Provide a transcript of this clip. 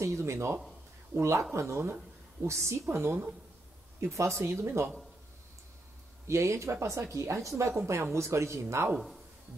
Sustenido menor, o Lá com a nona, o Si com a nona e o Fá sustenido menor. E aí a gente vai passar aqui. A gente não vai acompanhar a música original.